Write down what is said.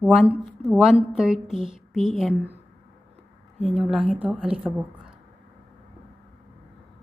1:30 p.m. Yan yung langit, oh, alikabok.